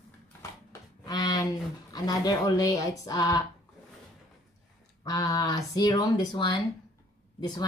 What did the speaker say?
And another Olay, it's a serum. This one.